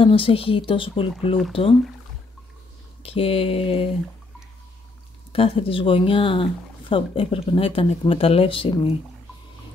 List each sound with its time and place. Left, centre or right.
0.0 s speech: centre
3.0 s speech: left
5.3 s speech: left